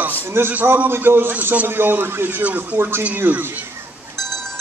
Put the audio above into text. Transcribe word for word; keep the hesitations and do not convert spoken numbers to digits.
And this probably goes for some of the older kids here with fourteen U.